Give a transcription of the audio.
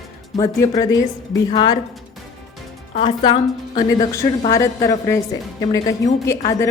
મધ્યપ્રદેશ, બિહાર, આસામ અને દક્ષિણ ભારત તરફ રહેશે. તેમણે કહ્યું કે આ